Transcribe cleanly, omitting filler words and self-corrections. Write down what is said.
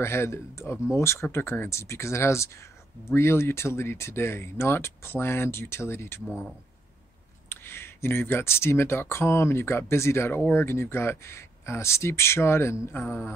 Ahead of most cryptocurrencies because it has real utility today, not planned utility tomorrow. You know, you've got steemit.com and you've got busy.org and you've got Steepshot and